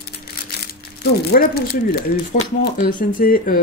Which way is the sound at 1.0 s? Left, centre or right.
Left.